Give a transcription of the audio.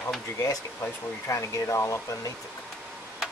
Hold your gasket in place where you're trying to get it all up underneath the